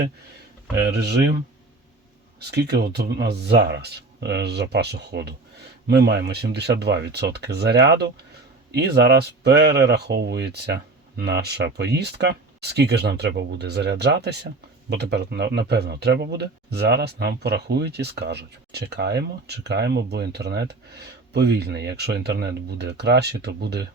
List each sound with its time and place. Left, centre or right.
0.8 s speech: right
2.4 s speech: right